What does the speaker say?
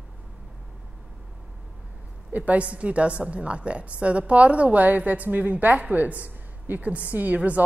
It basically does something like that. So the part of the wave that's moving backwards, you can see results.